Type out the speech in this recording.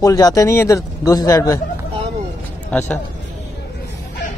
पुल जाते नहीं है इधर दूसरी साइड पे? अच्छा।